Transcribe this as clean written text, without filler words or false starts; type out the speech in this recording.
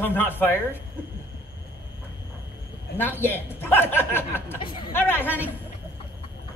I'm not fired? Not yet. All right, honey.